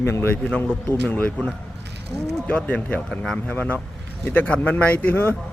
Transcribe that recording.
เมืองเลยพี่น้อง รถตู้เมืองเลยพุ้นนะ โอ้ จอดเรียงแถวกันงามแฮะวะเนาะ มีแต่คันใหม่ๆ ติเหรอ